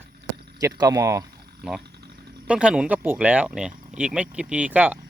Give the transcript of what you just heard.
7 กมเนาะ ต้นขนุนก็ปลูกแล้วเนี่ย อีกไม่กี่ปีก็